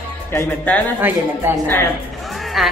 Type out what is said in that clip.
និយាយមែនតើណា និយាយមែនតើ ស្អាត។ ស្អាត។